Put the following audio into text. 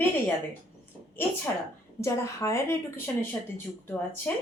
বেড়ে যাবে। এছাড়া যারা হায়ার এডুকেশনের সাথে যুক্ত আছেন।